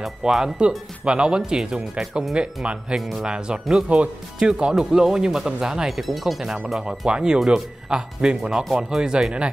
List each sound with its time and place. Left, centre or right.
0.2 s speech: centre
3.0 s speech: centre
3.3 s speech: centre
4.4 s speech: centre
5.9 s speech: centre
7.1 s speech: centre